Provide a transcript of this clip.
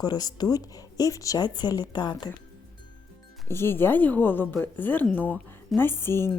Ростуть і вчаться літати. Їдять голуби зерно, насіння.